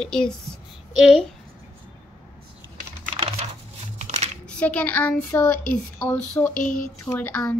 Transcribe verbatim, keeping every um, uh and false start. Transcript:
Is A. Second answer is also A. Third answer.